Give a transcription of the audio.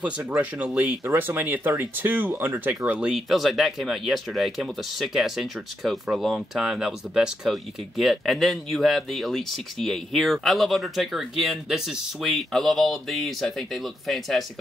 Ruthless Aggression Elite, the WrestleMania 32 Undertaker Elite. Feels like that came out yesterday. It came with a sick-ass entrance coat for a long time. That was the best coat you could get. And then you have the Elite 68 here. I love Undertaker again. This is sweet. I love all of these. I think they look fantastic.